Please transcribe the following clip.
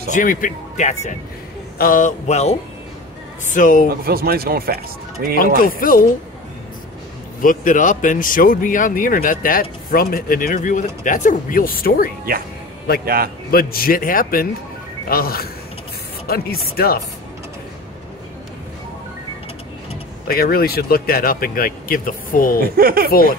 Jimmy, that's it. Well, so Uncle Phil's money's going fast. We need Uncle Phil looked it up and showed me on the internet that from an interview with it. That's a real story. Yeah. Like, legit happened. Funny stuff. Like, I really should look that up and like give the full.